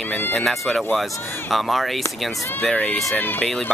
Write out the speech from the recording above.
And that's what it was. Our ace against their ace, and Bailey.